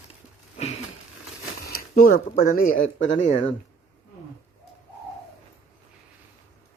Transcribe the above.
นู่นน่ะไปทางนี้ไปทางนี้นู่น